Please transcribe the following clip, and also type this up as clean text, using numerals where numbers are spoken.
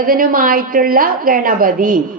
നുമായിട്ടുള്ള Ganapathi.